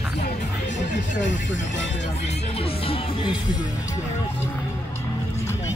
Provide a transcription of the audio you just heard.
You just settle for an above average Instagram.